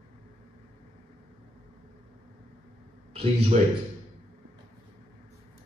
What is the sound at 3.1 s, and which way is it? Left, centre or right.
Speech, right.